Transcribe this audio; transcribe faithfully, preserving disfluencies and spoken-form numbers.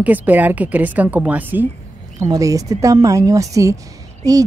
Que esperar que crezcan como así, como de este tamaño así, y